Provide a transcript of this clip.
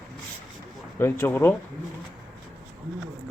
왼쪽으로.